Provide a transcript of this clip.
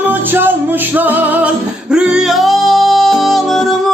Çalmışlar rüyalarımı.